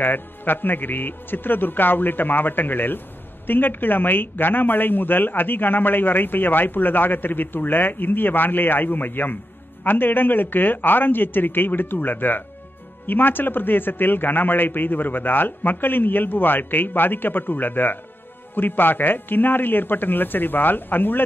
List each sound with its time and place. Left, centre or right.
0.0 s a woman's voice: left